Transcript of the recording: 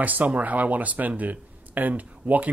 My summer, how I want to spend it, and walking.